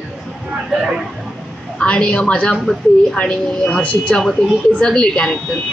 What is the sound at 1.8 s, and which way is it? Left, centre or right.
A woman's voice, centre.